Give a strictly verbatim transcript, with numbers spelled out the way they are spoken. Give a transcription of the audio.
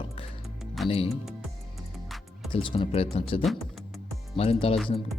అని తెలుసుకునే ప్రయత్నం చేద్దాం. మరింత ఆలోచన.